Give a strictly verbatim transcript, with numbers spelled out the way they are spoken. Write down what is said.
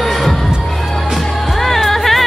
Ah, hi!